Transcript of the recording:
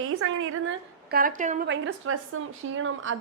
Days അങ്ങനെ ഇരുന്ന് correct നമ്മൾ ഭയങ്കര സ്ട്രെസ്സും ക്ഷീണം.